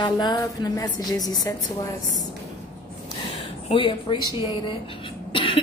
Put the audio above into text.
Love and the messages you sent to us. We appreciate it.